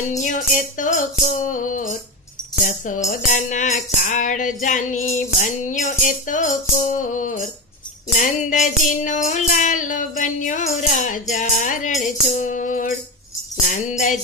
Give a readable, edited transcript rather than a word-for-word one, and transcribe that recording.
બન્યો એ તો કોર. જસોદાના કાળજાની બન્યો એ તો કોર. નંદજીનો લાલ બન્યો રાજા રણછોડ. નંદ.